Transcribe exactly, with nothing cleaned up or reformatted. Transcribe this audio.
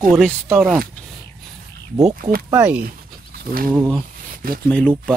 Restaurant. Buko Pie. So, gat may lupa.